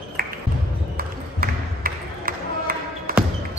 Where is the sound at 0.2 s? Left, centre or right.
Right.